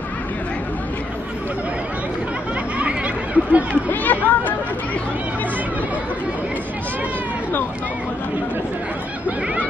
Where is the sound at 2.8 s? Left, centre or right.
Right.